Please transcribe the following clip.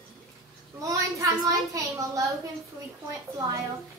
Lauren Timeline Tama, Logan Frequent Flyer.